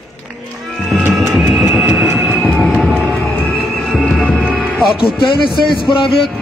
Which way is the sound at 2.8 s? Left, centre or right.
Centre.